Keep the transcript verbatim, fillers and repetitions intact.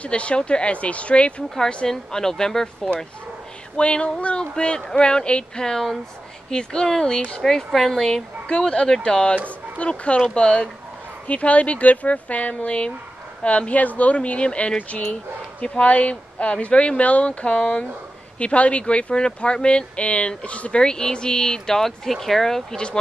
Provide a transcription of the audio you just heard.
To the shelter as a stray from Carson on November fourth. Weighing a little bit around eight pounds. He's good on a leash, very friendly, good with other dogs, little cuddle bug. He'd probably be good for a family. Um, he has low to medium energy. He probably, um, he's very mellow and calm. He'd probably be great for an apartment, and it's just a very easy dog to take care of. He just wants